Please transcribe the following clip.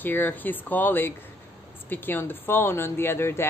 Hear his colleague speaking on the phone on the other